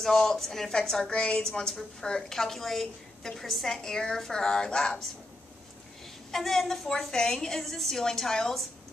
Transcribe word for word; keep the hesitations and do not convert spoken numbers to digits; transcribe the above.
Results, and it affects our grades once we per calculate the percent error for our labs. And then the fourth thing is the ceiling tiles.